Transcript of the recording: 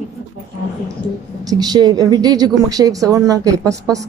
Sig shave. Every day jud ko mag-shave sa una kay paspas.